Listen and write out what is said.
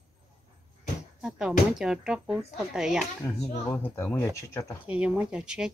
Ta tổ muốn cho trót cú thọ tới ạ. Ừ, thọ tới muốn cho chết cho. Chị dùng muốn cho chết.